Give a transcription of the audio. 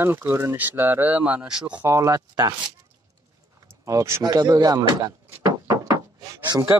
Ko'rinishlari mana shu holatda. Hop, shumka bo'lganmikan? Shumka.